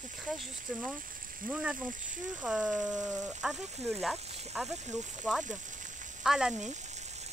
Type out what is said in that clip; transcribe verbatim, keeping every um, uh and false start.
Justement mon aventure euh, avec le lac, avec l'eau froide à l'année.